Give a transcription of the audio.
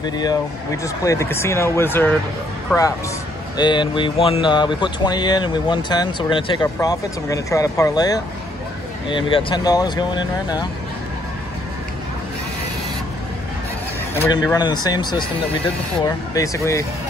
Video. We just played the Casino Wizard craps and we won. We put 20 in and we won 10, so we're gonna take our profits and we're gonna try to parlay it. And we got $10 going in right now. And we're gonna be running the same system that we did before. Basically,